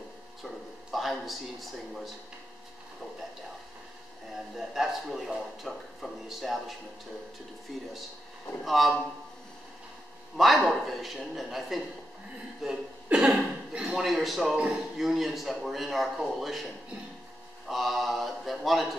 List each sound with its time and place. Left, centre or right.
0.9 s speech: centre
4.6 s speech: centre
7.7 s speech: centre
10.3 s speech: centre
12.6 s chuckle: centre
13.3 s a man's voice: centre